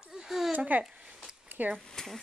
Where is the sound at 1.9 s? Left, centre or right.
Centre.